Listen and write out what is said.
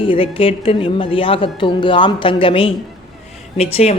இதை கேட்டு நிம்மதியாக தூங்கு. ஆம் தங்கமே, நிச்சயம்.